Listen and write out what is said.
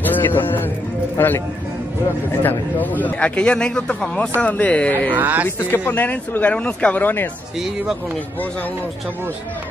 Quieto. Órale. Ahí está, güey. Aquella anécdota famosa donde tuviste que poner en su lugar a unos cabrones. Sí, yo iba con mi esposa, unos chavos.